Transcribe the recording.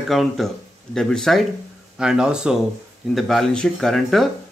Account debit side and also in the balance sheet current.